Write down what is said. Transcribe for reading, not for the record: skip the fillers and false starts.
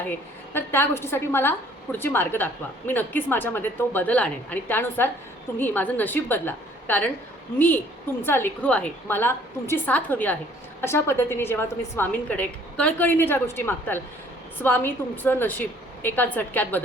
आहे, तर त्या गोष्टीसाठी मला पुढचे मार्ग दाखवा. मी नक्कीच माझ्यामध्ये तो बदल आणेन आणि त्यानुसार तुम्ही माझं नशीब बदला, कारण मी तुमचा लेकरू आहे, मला तुमची साथ हवी आहे. अशा पद्धतीने जेव्हा तुम्ही स्वामींकडे कळकळीने ज्या गोष्टी मागताल, स्वामी तुमचं नशीब एका झटक्यात बदल.